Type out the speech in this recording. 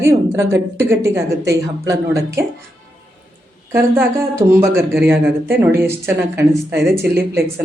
ಒಂಥರ ಗಟ್ಟಿ ಗಟ್ಟಿಗಾಗುತ್ತೆ ಈ ಹಪ್ಪಳ ನೋಡೋಕ್ಕೆ. ಕರೆದಾಗ ತುಂಬ ಗರ್ಗರಿಯಾಗುತ್ತೆ. ನೋಡಿ ಎಷ್ಟು ಚೆನ್ನಾಗಿ ಕಾಣಿಸ್ತಾ ಇದೆ. Chilli flakes.